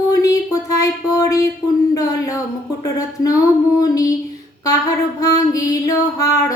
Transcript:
কোথায় পড়ে কুণ্ডল মুকুট রত্ন মণি, কাহার ভাঙ্গিল হাড়।